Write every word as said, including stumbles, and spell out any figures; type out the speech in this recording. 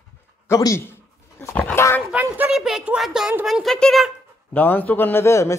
Kabaddi. Dance बंद कर बेटुआ, dance बंद कर तेरा। डांस तो करने दे मैं।